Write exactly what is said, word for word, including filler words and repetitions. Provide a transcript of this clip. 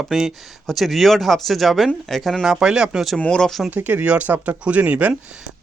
আপনি হচ্ছে রিওয়ার্ড হাবসে যাবেন, এখানে না পাইলে আপনি হচ্ছে মোর অপশন থেকে রিওয়ার্ডস হাবটা খুঁজে নেবেন।